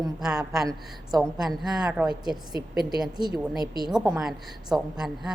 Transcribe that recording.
มภาพันธ์ 2570 เป็นเดือนที่อยู่ในปีงบประมาณ